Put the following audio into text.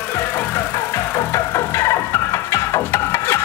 (no speech)